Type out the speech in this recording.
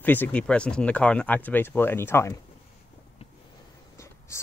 physically present on the car and activatable at any time.